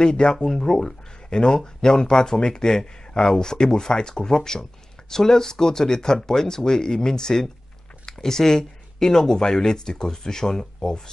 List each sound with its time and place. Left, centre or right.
0.0 s speech: centre